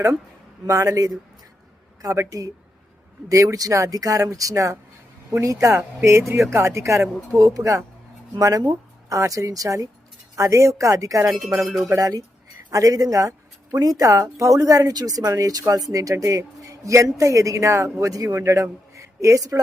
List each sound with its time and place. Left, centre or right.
0.7 s speech: right
11.3 s a sound: centre
11.9 s speech: right